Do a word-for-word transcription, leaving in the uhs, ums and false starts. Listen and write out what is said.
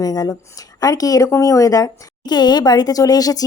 গেল আর কি, এরকমই ওয়েদার। বাড়িতে চলে এসেছি।